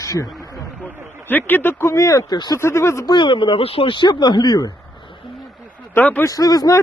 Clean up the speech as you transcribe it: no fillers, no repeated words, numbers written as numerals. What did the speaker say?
Які документи? Що це ви збили мене? Ви що, ще обнагліли? Та пішли, ви знаєте.